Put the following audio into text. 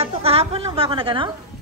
Ito, kahapon lang ba ako nag-ano?